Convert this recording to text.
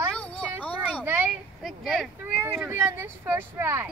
1, 2, 3. They three are going to be on this first ride.